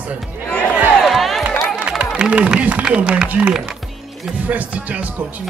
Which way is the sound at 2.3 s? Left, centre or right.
Right.